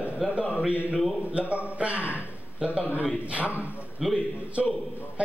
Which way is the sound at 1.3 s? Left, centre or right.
Right.